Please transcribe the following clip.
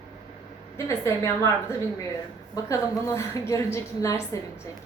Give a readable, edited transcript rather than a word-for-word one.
Değil mi? Sevmeyen var mıdır bilmiyorum. Bakalım bunu görünce kimler sevinecek.